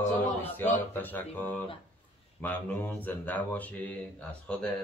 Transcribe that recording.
بسیار تشکر، ممنون، زنده باشی. از خود.